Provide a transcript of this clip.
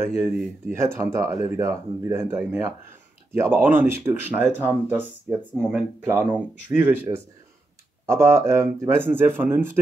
Hier die Headhunter alle wieder hinter ihm her, die aber auch noch nicht geschnallt haben, dass jetzt im Moment Planung schwierig ist. Aber die meisten sind sehr vernünftig.